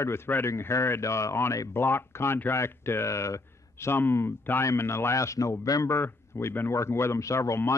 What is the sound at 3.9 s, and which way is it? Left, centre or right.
Speech, left.